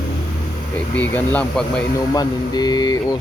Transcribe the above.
Kaibigan lang pag may inuman, hindi.